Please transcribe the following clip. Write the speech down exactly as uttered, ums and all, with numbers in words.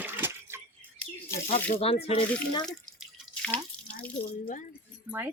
সব দোকান ছেড়ে দিছি না। হ্যাঁ।